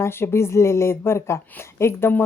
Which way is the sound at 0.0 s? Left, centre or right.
Left.